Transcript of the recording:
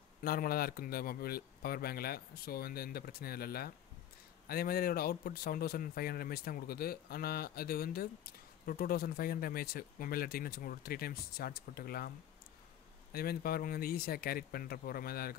நார்மலாக தான் இருக்குது இந்த மொபைல் பவர் பேங்கில். ஸோ வந்து எந்த பிரச்சனையும் இதில் இல்லை. அதே மாதிரி இதோட அவுட்புட் 7500 mAh தான் கொடுக்குது. ஆனால் அது வந்து ஒரு 2500 mAh mobile எடுத்திங்கன்னு வச்சுக்கோங்க, ஒரு 3 டைம்ஸ் சார்ஜ் போட்டுக்கலாம். அதேமாதிரி இந்த பவர் பேங்க் வந்து ஈஸியாக கேரி பண்ணுற போகிற மாதிரி தான் இருக்குது.